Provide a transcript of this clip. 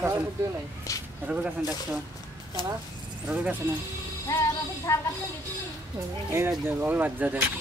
রবি কাছে দেখছো? রবি কাছে না? হ্যাঁ, রবি ধার কাছে। এই রাজ্য ওই বাচ্চা দেখ।